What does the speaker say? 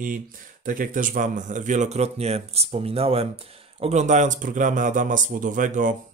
I tak jak też Wam wielokrotnie wspominałem, oglądając programy Adama Słodowego,